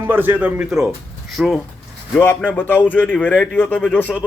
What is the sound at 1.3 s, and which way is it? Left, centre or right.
Speech, centre.